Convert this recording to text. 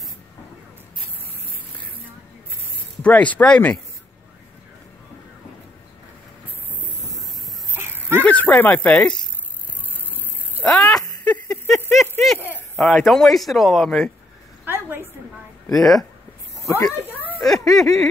Bray, spray me. You could spray my face. Ah! All right, don't waste it all on me. I wasted mine. Yeah. Look at.